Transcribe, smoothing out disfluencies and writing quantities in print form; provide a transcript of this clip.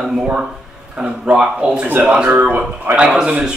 More kind of rock, old school. Is that under what? Icons of